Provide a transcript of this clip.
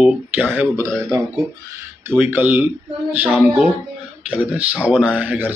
वो क्या है वो बता देता हूँ आपको। तो वही कल शाम को क्या कहते हैं, सावन आया है घर।